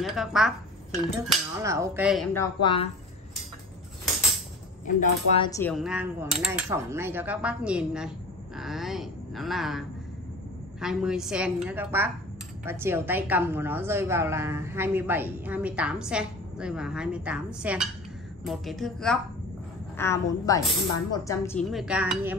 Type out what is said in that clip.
Nhé các bác. Hình thức của nó là ok, em đo qua chiều ngang của cái này, phỏng này cho các bác nhìn này. Đấy, nó là 20 cm nhé các bác. Và chiều tay cầm của nó rơi vào là 27 28 cm, rơi vào 28 cm. Một cái thước góc A47 em bán 190k nhưng em.